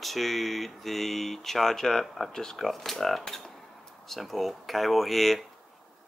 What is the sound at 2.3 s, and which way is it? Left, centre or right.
Speech, centre.